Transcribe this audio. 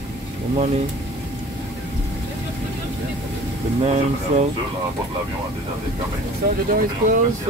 Good morning. The man himself. So the door is closed.